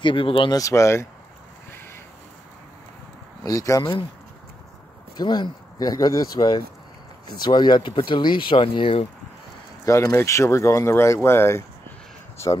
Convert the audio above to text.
Skippy, we're going this way. Are you coming? Come on. Yeah, go this way. That's why you have to put the leash on you. Got to make sure we're going the right way. So I'm